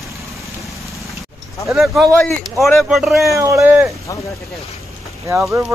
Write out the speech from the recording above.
ये देखो भाई ओले पड़ रहे हैं, ओले यहाँ पे।